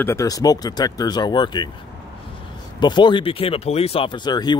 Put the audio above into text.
That their smoke detectors are working. Before he became a police officer, he